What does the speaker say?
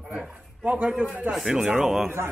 包括就是在水肿牛肉啊。